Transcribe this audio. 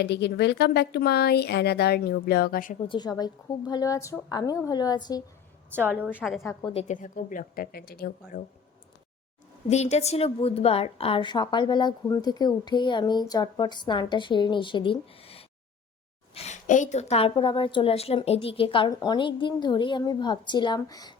And again welcome back to my another new blog. আশা করছি সবাই খুব ভালো আছো, আমিও ভালো আছি। চলো সাথে থাকো, দেখতে থাকো, ব্লগটা কন্টিনিউ করো। দিনটা ছিল বুধবার, আর সকালবেলা ঘুম থেকে উঠেই আমি চটপট স্নানটা সেরে নিই সেদিন। এই তো তারপর আবার চলে আসলাম এদিকে, কারণ অনেক দিন ধরেই আমি ভাবছিলাম।